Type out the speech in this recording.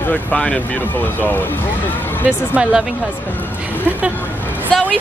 You look fine and beautiful as always. This is my loving husband. So we